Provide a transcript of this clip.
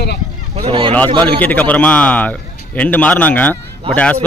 So last ball விக்கெட்டுக்கு அப்புறமா end மாறினாங்க. But as